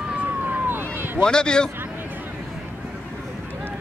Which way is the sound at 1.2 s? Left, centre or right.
Centre.